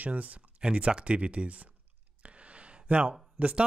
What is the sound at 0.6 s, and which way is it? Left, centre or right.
Speech, right.